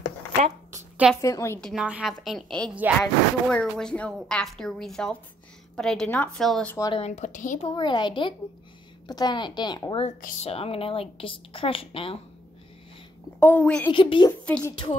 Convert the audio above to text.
That definitely did not have any, yeah, there was no after results. But I did not fill this water and put tape over it. I did, but then it didn't work, so I'm gonna like just crush it now. Oh, it could be a fidget toy.